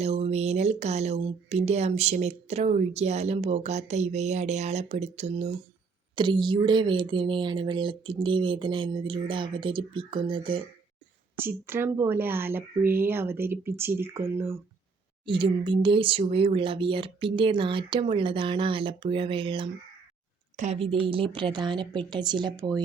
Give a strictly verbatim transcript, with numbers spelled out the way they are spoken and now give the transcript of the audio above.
വേനൽക്കാലവും ഉപ്പിന്റെ അംശം എത്ര ഒഴുകിയാലും പോകാത്ത ഇവയെ അടയാളപ്പെടുത്തുന്നു. സ്ത്രീയുടെ വേദനയാണ് വെള്ളത്തിന്റെ വേദന എന്നതിലൂടെ അവതരിപ്പിക്കുന്നത്. ചിത്രം പോലെ ആലപ്പുഴയെ അവതരിപ്പിച്ചിരിക്കുന്നു. ഇരുമ്പിന്റെ ചുവയുള്ള, വിയർപ്പിന്റെ നാറ്റമുള്ളതാണ് ആലപ്പുഴ വെള്ളം. കവിതയിലെ പ്രധാനപ്പെട്ട ചില പോയിന്റുകൾ.